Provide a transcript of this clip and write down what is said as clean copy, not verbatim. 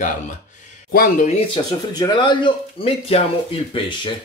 Calma. Quando inizia a soffriggere l'aglio, mettiamo il pesce.